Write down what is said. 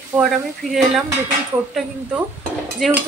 পর আমি ফিরে এলাম। দেখুন ঠোঁটটা কিন্তু যেহেতু